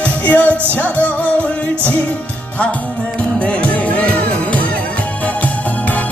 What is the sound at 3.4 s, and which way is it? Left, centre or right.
Music, left.